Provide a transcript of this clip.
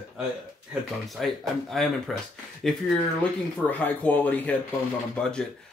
Headphones. I am impressed. If you're looking for high quality headphones on a budget,